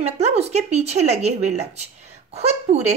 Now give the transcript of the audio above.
मतलब उसके पीछे लगे हुए लक्ष्य खुद पूरे।